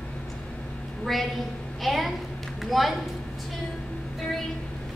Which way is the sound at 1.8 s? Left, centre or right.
Centre.